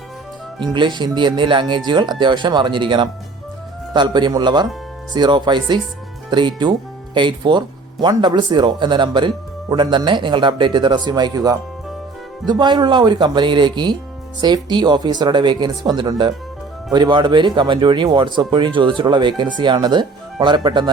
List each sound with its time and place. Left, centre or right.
0.6 s speech: centre